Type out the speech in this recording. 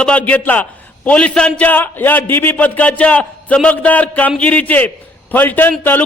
सहभाग घेतला. पोलिसांच्या या डीबी पथकाच्या चमकदार कामगिरीचे फलटण तालुका.